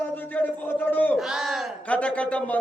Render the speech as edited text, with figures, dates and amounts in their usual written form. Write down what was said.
చెడిపోతాడు. కటకట.